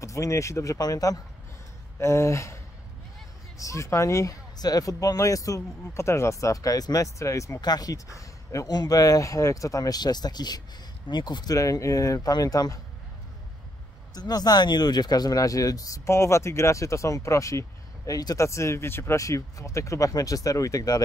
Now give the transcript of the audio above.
Podwójny, jeśli dobrze pamiętam. Z Hiszpanii, z eFootball, no jest tu potężna stawka. Jest Mestre, jest Mukahit, Umbe, kto tam jeszcze z takich ników, które pamiętam. No znani ludzie w każdym razie. Połowa tych graczy to są prosi. I to tacy, wiecie, prosi po tych klubach Manchesteru i tak dalej.